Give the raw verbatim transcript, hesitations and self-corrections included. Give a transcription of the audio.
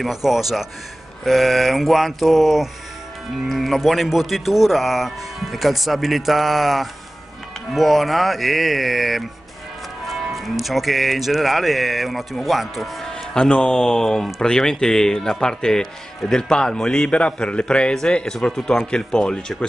Cosa. Eh, un guanto, una buona imbottitura, calzabilità buona e diciamo che in generale è un ottimo guanto. Hanno praticamente la parte del palmo è libera per le prese e soprattutto anche il pollice.